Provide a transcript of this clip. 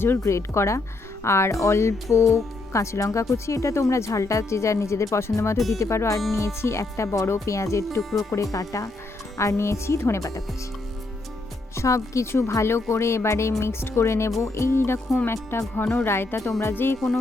Great করা, আর অল্প কাঁচা লঙ্কা কুচি। এটা তোমরা ঝালটা যে যা নিজেদের পছন্দ মতো দিতে পারো। আর নিয়েছি একটা বড় পেঁয়াজের টুকরো করে কাটা, আর নিয়েছি ধনেপাতা কুচি। সব কিছু ভালো করে এবারে মিক্সড করে নেব। এই রকম একটা ঘন রায়তা তোমরা যে কোনো